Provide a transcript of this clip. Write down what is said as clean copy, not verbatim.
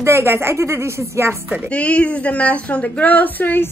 Today, guys, I did the dishes yesterday. This is the mess from the groceries.